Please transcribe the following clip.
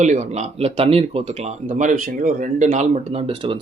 வரலாம், இல்லை தண்ணீர் கோத்துக்கலாம். இந்த மாதிரி விஷயங்கள் ஒரு 2 நாள் மட்டும்தான் டிஸ்டர்பன்ஸ்.